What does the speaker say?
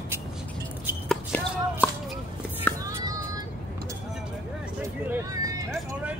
Already.